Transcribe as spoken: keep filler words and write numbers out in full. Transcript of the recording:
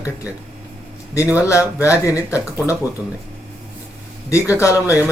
తగ్గట్లేదు. దీనివల్ల వ్యాధి అనేది తగ్గకుండా పోతుంది. దీర్ఘకాలంలో ఏమైంది?